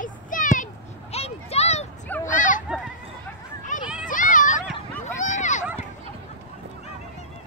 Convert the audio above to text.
I said, and don't look! And don't look!